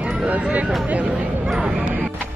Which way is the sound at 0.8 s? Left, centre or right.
Right.